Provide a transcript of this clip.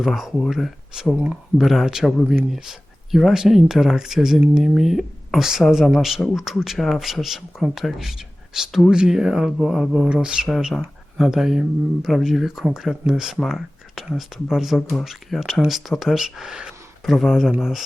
Dwa chóry, są bracia oblubienicy. I właśnie interakcja z innymi osadza nasze uczucia w szerszym kontekście. Studzi albo rozszerza, nadaje im prawdziwy, konkretny smak, często bardzo gorzki, a często też wprowadza nas.